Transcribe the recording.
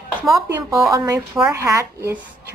Small pimple on my forehead is.